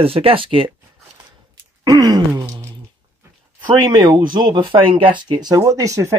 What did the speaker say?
There's a gasket. 3mm Sorbothane gasket. So what this